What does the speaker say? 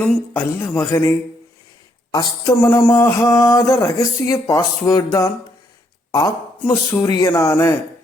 அல்ல மகனே. அஸ்தமனமாகாத ரகசிய பாஸ்வேர்ட் தான் ஆத்ம சூரியனான.